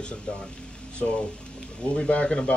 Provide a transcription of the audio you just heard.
And done. So we'll be back in about.